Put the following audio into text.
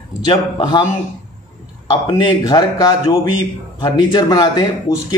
जब हम अपने घर का जो भी फर्नीचर बनाते हैं उसके।